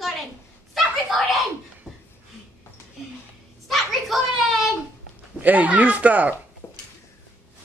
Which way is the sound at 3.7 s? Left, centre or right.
Centre.